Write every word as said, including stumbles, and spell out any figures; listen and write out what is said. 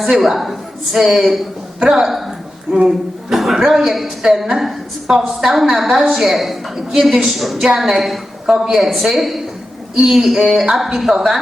Zyła. Z pro, projekt ten powstał na bazie kiedyś wdzianek kobiecych i aplikowany.